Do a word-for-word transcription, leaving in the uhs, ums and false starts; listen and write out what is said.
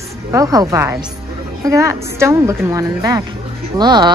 Boho vibes. Look at that stone looking one in the back. Love.